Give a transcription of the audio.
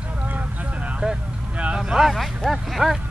That's an out. Okay. Yeah, that's All right. Yeah, all right.